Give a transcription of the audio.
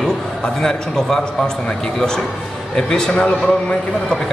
Αντί να ρίξουν το βάρος πάνω στην ανακύκλωση. Επίσης, ένα άλλο πρόβλημα είναι και με τα τοπικά.